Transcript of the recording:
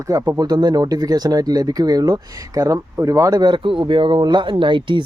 അപ്പോൾ തന്നെ നോട്ടിഫിക്കേഷനായിട്ട് ലഭിക്കുകയുള്ളൂ. കാരണം ഒരുപാട് പേർക്ക് ഉപയോഗമുള്ള നൈറ്റീസ്.